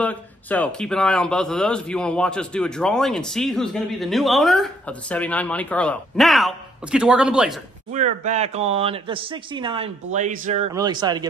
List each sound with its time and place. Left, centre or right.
0.0 s a sound: centre
0.7 s a man's voice: centre
7.9 s speech: centre